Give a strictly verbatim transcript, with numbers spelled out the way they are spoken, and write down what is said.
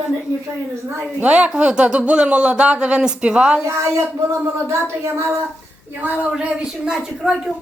Нічого я не знаю. Ну а як ви то, то були молода, то ви не співали? Я як була молода, то я мала, я мала вже вісімнадцять років.